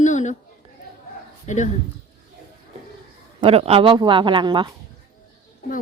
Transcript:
No, no. I don't. เอาว่าผู้บ่าวฝรั่งบ่?